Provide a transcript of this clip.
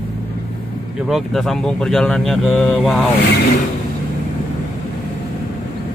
Oke bro, kita sambung perjalanannya ke Wahau.